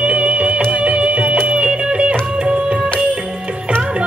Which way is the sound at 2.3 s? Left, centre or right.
Right.